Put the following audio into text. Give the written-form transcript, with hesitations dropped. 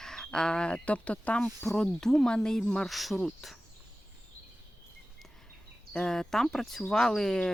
Тобто там продуманий маршрут. Там працювали.